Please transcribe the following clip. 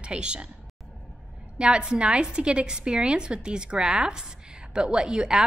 Now it's nice to get experience with these graphs, but what you